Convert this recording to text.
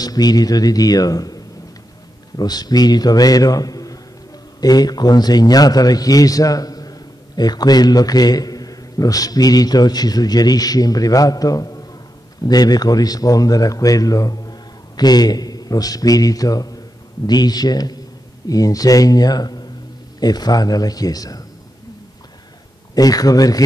Spirito di Dio, lo Spirito vero è consegnato alla Chiesa, è quello che lo Spirito ci suggerisce in privato, deve corrispondere a quello che lo Spirito dice, insegna e fa nella Chiesa. Ecco perché